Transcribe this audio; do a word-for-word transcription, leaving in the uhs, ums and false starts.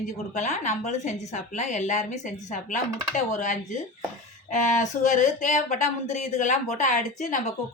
செஞ்சு கொடுக்கலாம், நம்மளும் செஞ்சு சாப்பிட்லாம், எல்லாருமே செஞ்சு சாப்பிட்லாம். முட்டை ஒரு அஞ்சு, சுகரு தேவைப்பட்டால் முந்திரி இதுகெல்லாம் போட்டு அடித்து நம்ம குக்.